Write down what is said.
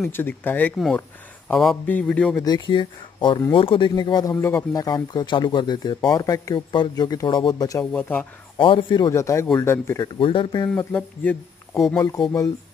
नीचे दिखता है एक मोर। अब आप भी वीडियो में देखिए और मोर को देखने के बाद हम लोग अपना काम चालू कर देते हैं पावर पैक के ऊपर, जो कि थोड़ा बहुत बचा हुआ था। और फिर हो जाता है golden period. Golden period मतलब ये कोमल कोमल।